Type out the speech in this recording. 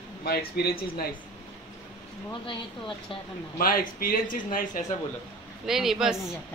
My experience is nice. बोल रही हैं तो अच्छा बना। My experience is nice ऐसा बोलो। नहीं नहीं, बस।